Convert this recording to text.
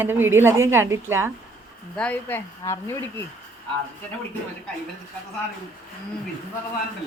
എന്റെ വീഡിയോയിൽ അധികം കണ്ടിട്ടില്ല. എന്താ ഇപ്പേ അറിഞ്ഞു പിടിക്ക്. അറിഞ്ഞിട്ട് പിടിക്കുന്നു, പക്ഷെ കൈമേൽ നിൽക്കാത്ത സാധനം. പറഞ്ഞ സാധനം.